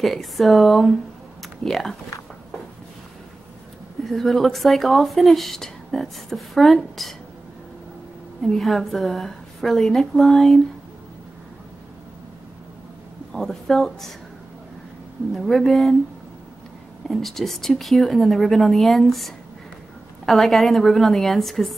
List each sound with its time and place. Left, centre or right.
0.0 s speech: centre
4.0 s speech: centre
8.5 s speech: centre
13.3 s speech: centre
15.3 s speech: centre
17.1 s speech: centre